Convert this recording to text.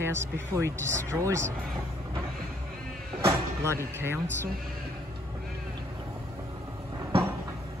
House before he destroys it. Bloody council.